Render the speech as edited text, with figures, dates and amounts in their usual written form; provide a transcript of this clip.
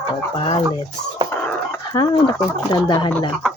Pallets. Hay, naku, dandahan lang.